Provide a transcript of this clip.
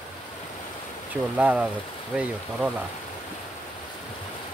Chulada de Río Torola.